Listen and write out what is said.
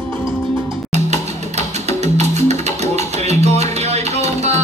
Un tricornio y copa.